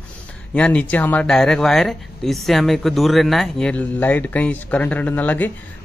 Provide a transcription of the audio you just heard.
यहाँ नीचे हमारा डायरेक्ट वायर है, तो इससे हमें को दूर रहना है, ये लाइट कहीं करंट ना लगे।